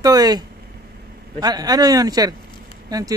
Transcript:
Ito eh. Ano yun, sir? Yan.